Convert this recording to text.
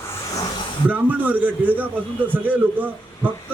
ब्राह्मण वर्ग, टिळकापासून तर सगळे लोक फक्त.